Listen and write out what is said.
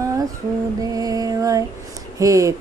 वासुदेवाय। हे।